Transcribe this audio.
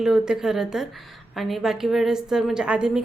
होते खरं तर. आणि बाकी वेळेस तर म्हणजे आधी मी.